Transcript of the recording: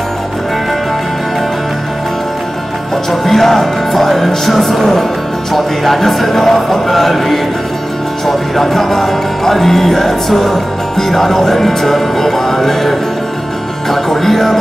Und schon wieder fallen Schüsse, schon wieder Düsseldorf und Berlin. Schon wieder kann man all die Hetze wieder nur hinten rum erleben. Kalkulier.